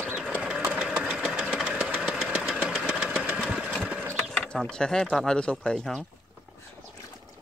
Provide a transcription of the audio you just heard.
ចង់ឆេះហេតឲ្យលឺសូប្រេងហង។